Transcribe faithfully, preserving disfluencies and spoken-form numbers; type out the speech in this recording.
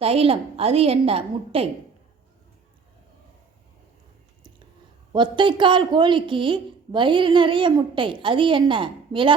தைலம். அது என்ன? முட்டை. ஒத்தைக்கால் கோழிக்கு வயிறு நிறைய முட்டை. அது என்ன? மிளகாய்.